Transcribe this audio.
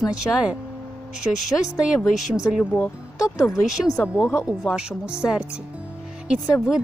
Означає, що щось стає вищим за любов, тобто вищим за Бога у вашому серці. І це видно.